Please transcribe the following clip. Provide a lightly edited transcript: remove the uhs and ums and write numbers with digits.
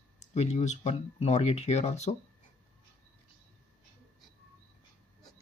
We'll use one NOR gate here also.